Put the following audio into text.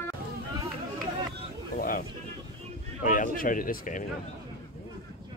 What else? Oh, he hasn't showed it this game, has he?